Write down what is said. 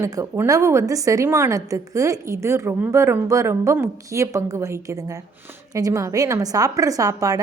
உணவு வந்து செரிமானத்துக்கு இது ரொம்ப ரொம்ப ரொம்ப முக்கிய பங்கு வகிக்குதுங்க. நிஜமாவே நம்ம சாப்பிட்ற சாப்பாடை.